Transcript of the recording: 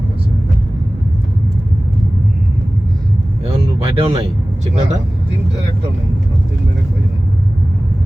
এখন ভাইটাও নাই, চিকনাটা। তিনটার একটাও নেই, তিন মেয়ের এক ভাই নেই।